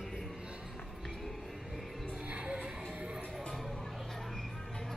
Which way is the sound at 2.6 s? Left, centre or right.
Right.